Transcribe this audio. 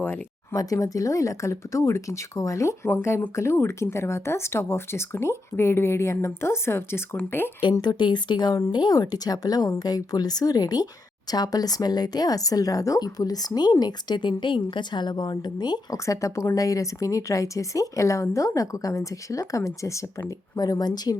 మధ్య మధ్యలో ఇలా కలుపుతూ ఉడికించుకోవాలి. వంకాయ ముక్కలు ఉడికిన తర్వాత స్టవ్ ఆఫ్ చేసుకుని వేడి వేడి అన్నంతో సర్వ్ చేసుకుంటే ఎంతో టేస్టీగా ఉండే వట్టి చేపల వంకాయ పులుసు రెడీ. చేపల స్మెల్ అయితే అస్సలు రాదు. ఈ పులుసుని నెక్స్ట్ డే తింటే ఇంకా చాలా బాగుంటుంది. ఒకసారి తప్పకుండా ఈ రెసిపీని ట్రై చేసి ఎలా ఉందో నాకు కమెంట్ సెక్షన్లో కమెంట్ చేసి చెప్పండి. మరో మంచి